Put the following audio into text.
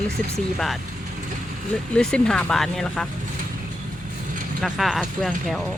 หรือ 14 บาท หรือ 15 บาทนี่แหละค่ะ ราคาอัดเฟืองแถว